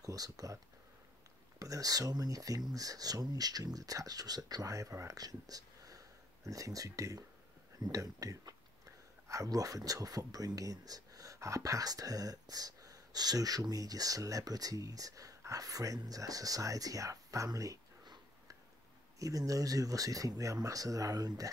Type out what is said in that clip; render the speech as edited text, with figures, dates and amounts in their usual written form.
Course of God. But there are so many things, so many strings attached to us that drive our actions and the things we do and don't do. Our rough and tough upbringings, our past hurts, social media celebrities, our friends, our society, our family. Even those of us who think we are masters of our own